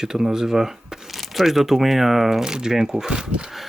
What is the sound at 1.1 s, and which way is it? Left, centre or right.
Speech, centre.